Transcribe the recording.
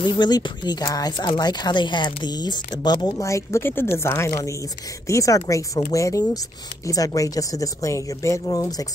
Really, really pretty, guys. I like how they have these, the bubble like. Look at the design on these. These are great for weddings. These are great just to display in your bedrooms, etc.